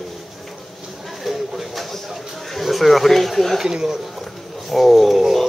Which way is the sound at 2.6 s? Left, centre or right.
Centre.